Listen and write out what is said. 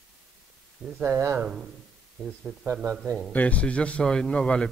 This I am is fit for nothing. Ese yo soy no vale.